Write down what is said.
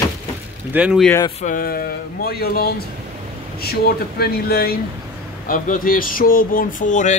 And then we have Majaland, shorter penny lane. I've got here Sorbonne 4.